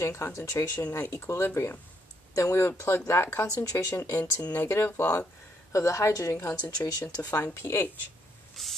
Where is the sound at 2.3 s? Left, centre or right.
Left.